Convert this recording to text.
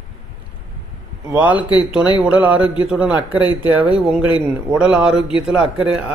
வாழ்க்கை துணை உடல் ஆரோக்கியத்துடன் அக்கறை தேவை. உங்களின் உடல் ஆரோக்கியத்தில் அக்கறை.